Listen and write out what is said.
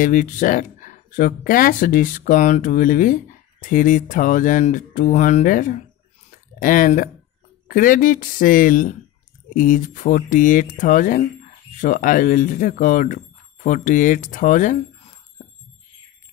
Debit side. So cash discount will be 3,200 and credit sale is 48,000. So I will record 48,000.